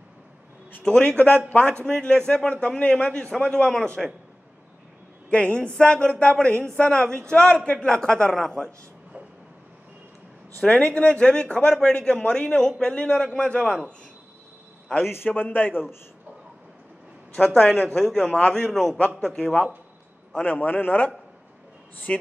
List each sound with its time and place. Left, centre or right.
0.8 s a man's voice: left
5.3 s a man's voice: left
7.7 s a man's voice: centre
10.6 s a man's voice: left
15.2 s a man's voice: left
17.6 s a man's voice: centre
18.9 s a man's voice: left
19.2 s a man's voice: centre
20.4 s a man's voice: left
22.1 s a man's voice: left